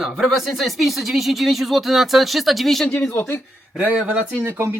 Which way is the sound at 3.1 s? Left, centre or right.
Left.